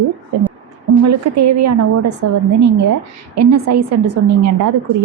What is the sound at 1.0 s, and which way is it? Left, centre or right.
A woman's voice, right.